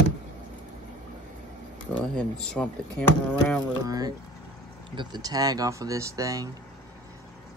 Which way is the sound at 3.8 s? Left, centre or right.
Centre.